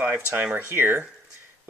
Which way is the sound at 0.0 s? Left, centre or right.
Right.